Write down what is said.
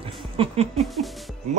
うま